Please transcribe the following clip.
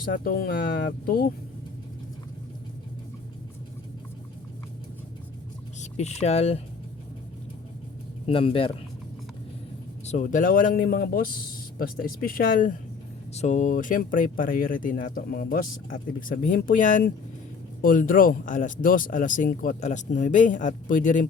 Sa atong 2 special number. So dalawa lang ni mga boss, basta special. So syempre priority nato mga boss, at ibig sabihin po yan all draw alas 2, alas 5 at alas 9, at pwede rin.